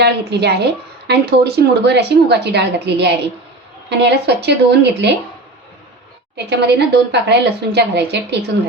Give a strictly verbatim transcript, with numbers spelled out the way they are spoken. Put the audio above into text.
डाळ घेतलेली आहे आणि थोडीशी मुठभर अशी मुगाची डाळ घातलेली आहे आणि याला स्वच्छ धुवून घेतले. त्याच्यामध्ये ना दोन पाकळ्या लसूणच्या घालायच्या, ठेचून.